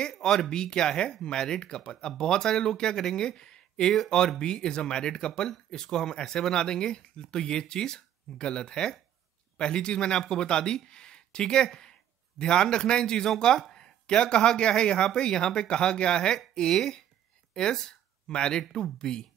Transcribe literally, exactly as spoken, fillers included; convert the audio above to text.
और बी क्या है, मैरिड कपल। अब बहुत सारे लोग क्या करेंगे, ए और B is a married couple, इसको हम ऐसे बना देंगे, तो ये चीज गलत है। पहली चीज मैंने आपको बता दी, ठीक है, ध्यान रखना इन चीजों का। क्या कहा गया है यहाँ पे, यहाँ पे कहा गया है A is married to B.